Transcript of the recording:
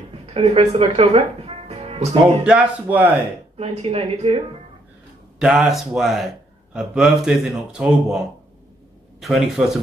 21st of October. What's the year? That's why. 1992. That's why. Her birthday's in October. 21st of